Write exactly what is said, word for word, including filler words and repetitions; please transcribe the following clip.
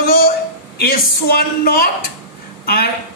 হলো S one not R.